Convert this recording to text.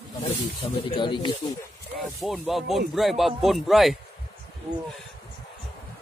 Sampai digali gitu. Babon, babon, bray, babon, bray.